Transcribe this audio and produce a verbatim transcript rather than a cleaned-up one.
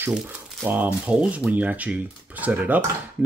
Um, holes when you actually set it up.